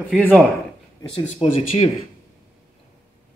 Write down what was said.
Eu fiz, ó, esse dispositivo.